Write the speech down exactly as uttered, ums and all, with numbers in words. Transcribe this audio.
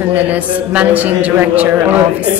Lillis, Managing Director of.